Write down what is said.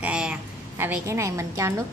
Kè. Tại vì cái này mình cho nước.